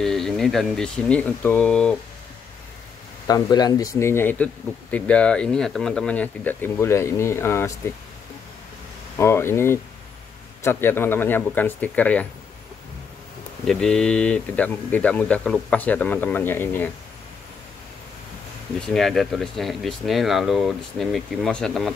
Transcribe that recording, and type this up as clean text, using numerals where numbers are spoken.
Ini dan di sini untuk tampilan Disney-nya itu tidak ini ya teman-teman ya, tidak timbul ya. Ini stick. Oh, ini cat ya teman-teman ya, bukan stiker ya. Jadi tidak mudah kelupas ya teman-teman ya ini ya. Di sini ada tulisnya Disney, lalu Disney Mickey Mouse ya teman.